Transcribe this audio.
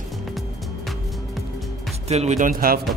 Still we don't have a